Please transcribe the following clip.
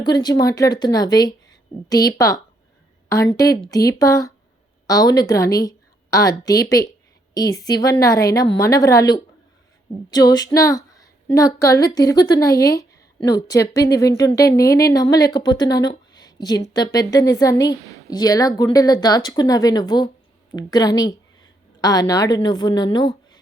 గురించి మాట్లాడుతున్నావే? దీప అంటే దీప? అవును గ్రాని, ఆ దీపే ఈ శివన్నారాయణ మనవరాలు. జ్యోత్స్న, నా కళ్ళు తిరుగుతున్నాయే. నువ్వు చెప్పింది వింటుంటే నేనే నమ్మలేకపోతున్నాను. ఇంత పెద్ద నిజాన్ని ఎలా గుండెల్లో దాచుకున్నావే నువ్వు? గ్రాని, ఆనాడు నువ్వు నన్ను